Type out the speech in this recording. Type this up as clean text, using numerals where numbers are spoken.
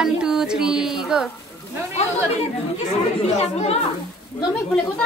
1 2 3 go.